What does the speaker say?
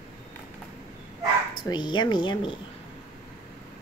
So, yummy, yummy.